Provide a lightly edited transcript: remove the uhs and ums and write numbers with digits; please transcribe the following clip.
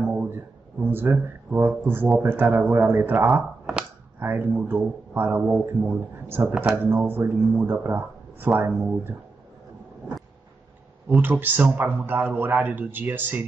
Mode. Vamos ver? Eu vou apertar agora a letra A. Aí ele mudou para Walk Mode. Se eu apertar de novo, ele muda para Fly Mode. Outra opção para mudar o horário do dia seria